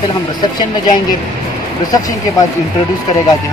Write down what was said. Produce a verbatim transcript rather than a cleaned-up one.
पहले हम रिसेप्शन में जाएंगे, रिसेप्शन के बाद इंट्रोड्यूस करेगा कि।